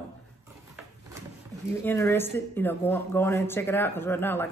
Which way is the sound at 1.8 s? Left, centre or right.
Centre.